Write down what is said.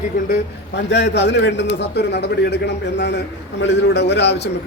കൊണ്ട് പഞ്ചായത്ത് അതിന് വേണ്ടുന്ന സത്വര നടപടിയെടുക്കണം എന്നാണ് നമ്മൾ ഇതിലൂടെ ഒരാവശ്യം.